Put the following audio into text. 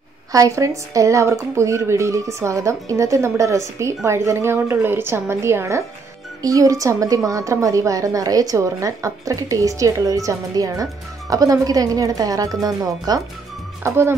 Hi friends, എല്ലാവർക്കും പുതിയൊരു വീഡിയോയിലേക്ക് സ്വാഗതം. ഇന്നത്തെ നമ്മുടെ റെസിപ്പി വഴുതനങ്ങ കൊണ്ടുള്ള ഒരു ചമ്മന്തിയാണ്. ഈ ഒരു ചമ്മന്തി മാത്രം മതി വയറ് നിറയെ ചോറിനാൻ, അത്രയ്ക്ക് ടേസ്റ്റി ആയിട്ടുള്ള ഒരു ചമ്മന്തിയാണ്. അപ്പോൾ നമുക്കിതെങ്ങനെയാണ് തയ്യാറാക്കുന്നതെന്ന് നോക്കാം. അപ്പോൾ